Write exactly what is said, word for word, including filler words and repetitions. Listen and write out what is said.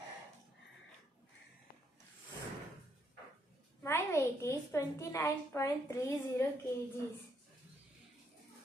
My weight is twenty-nine point three zero kilograms.